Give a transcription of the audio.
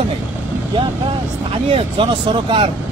त्यहाँका स्थानीय जनसरोकार।